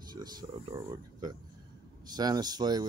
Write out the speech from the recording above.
It's just so adorable. Look at the Santa sleigh.